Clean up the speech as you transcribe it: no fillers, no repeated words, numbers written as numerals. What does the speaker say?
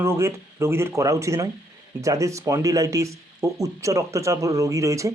রোগের রোগীদের করা উচিত নয়? যাদের স্পন্ডিলাইটিস ও উচ্চ রক্তচাপ রোগী রয়েছে।